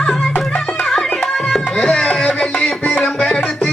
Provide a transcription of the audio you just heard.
ஏ வெள்ளி பிரம்பெடுத்து.